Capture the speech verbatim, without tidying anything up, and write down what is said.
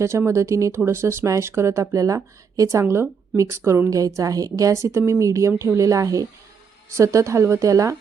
त्याच्या मदतीने थोडंसं स्मॅश करत आपल्याला हे चांगलं मिक्स करून घ्यायचं आहे. गॅस इथं मी मीडियम ठेवलेला आहे. सतत हलवत याला.